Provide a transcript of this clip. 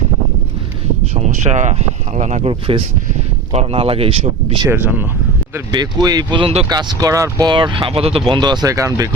সমস্যা আল্লাহ না করুক ফেস করা না লাগে এইসব বিষয়ের জন্য। আমাদের বেকু এই পর্যন্ত কাজ করার পর আপাতত বন্ধ আছে, কারণ বেকু।